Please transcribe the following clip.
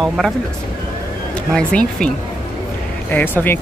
Maravilhoso. Mas enfim, só vim aqui.